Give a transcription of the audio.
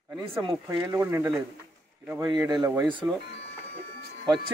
కనీసం 30 ఏళ్ళు కూడా నిండలేదు. 27 ఏళ్ల వయసులో.